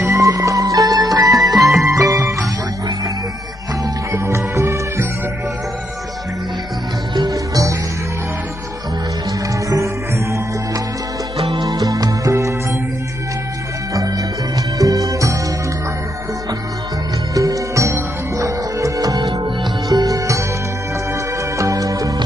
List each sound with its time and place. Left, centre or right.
0.2 s music: right
1.6 s music: centre
1.9 s music: right
4.1 s music: right
7.2 s music: right
9.7 s music: right
13.9 s music: right
17.3 s music: right
21.5 s music: right